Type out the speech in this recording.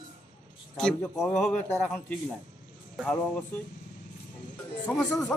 চালু যে কবে হবে তার এখন ঠিক নাই। ভালো অবশ্যই। সমস্যা তো সব।